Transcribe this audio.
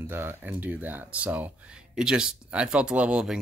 And do that. So it just, I felt the level of